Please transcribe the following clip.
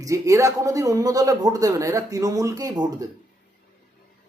যে এরা কোনোদিন অন্য দলে ভোট দেবে না, এরা তৃণমূলকেই ভোট দেবে।